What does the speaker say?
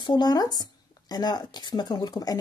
الفولارات أنا كيف ما كنقول لكم أنا.